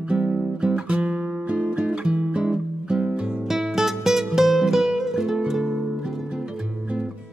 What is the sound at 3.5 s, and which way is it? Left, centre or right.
Music, centre.